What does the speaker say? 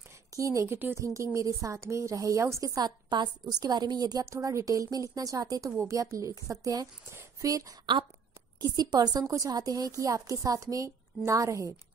कि negative thinking मेरे साथ में रहे, या उसके साथ पास उसके बारे में यदि आप थोड़ा डिटेल में लिखना चाहते हैं तो वो भी आप लिख सकते हैं। फिर आप किसी पर्सन को चाहते हैं कि आपके साथ में ना रहे।